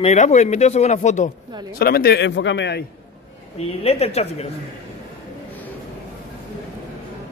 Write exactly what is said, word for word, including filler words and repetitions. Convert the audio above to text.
Me grabás porque me tengo que sacar una foto. Dale. Solamente enfócame ahí. Y léete el chat si querés.